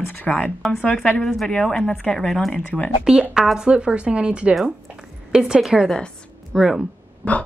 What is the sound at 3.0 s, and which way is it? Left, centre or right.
Speech, centre.